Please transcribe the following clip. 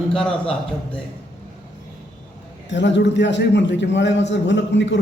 अहंकाराचा हा शब्द आहे. त्याला जोडून ते असेही म्हणले की माळेगावचं भलं कुणी करू.